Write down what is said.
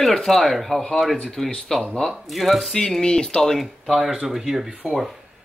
Trailer tire, how hard is it to install? No? You have seen me installing tires over here before.